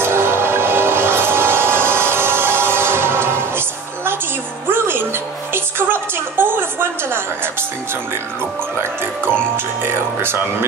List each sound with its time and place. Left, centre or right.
0.0 s music: right
9.8 s music: right